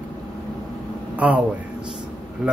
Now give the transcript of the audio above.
Always.